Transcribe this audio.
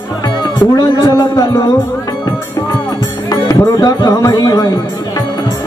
उड़ल चलता लोग, प्रोडक्ट हम ही हैं।